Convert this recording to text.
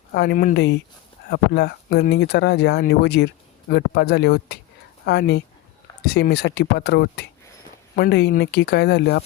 आणि मंडळी, आपला घरणिकीचा राजा आणि वजीर गटपास झाले होते आणि सेमीसाठी पात्र होते. मंडळी, नक्की काय झालं?